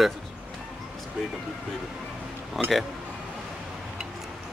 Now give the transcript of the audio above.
It's big, a bit bigger. Okay.